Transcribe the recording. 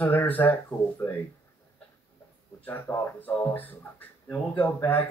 So there's that cool thing, which I thought was awesome. Then we'll go back.